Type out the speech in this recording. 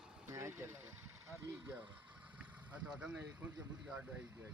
પી ગયા હોય અથવા ગમે એ ખૂંટિયો બુટિયો આડો આવી ગયો.